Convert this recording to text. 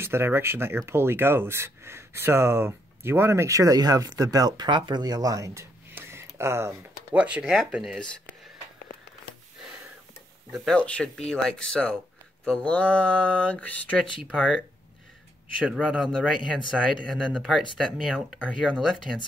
The direction that your pulley goes. So you want to make sure that you have the belt properly aligned. What should happen is the belt should be like so. The long stretchy part should run on the right hand side, and then the parts that mount are here on the left hand side.